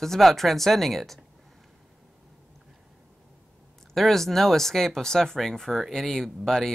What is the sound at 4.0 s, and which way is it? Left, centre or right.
Speech, centre.